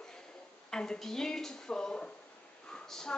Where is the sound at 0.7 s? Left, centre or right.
Centre.